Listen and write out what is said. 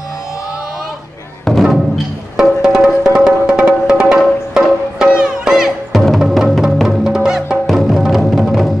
(no speech)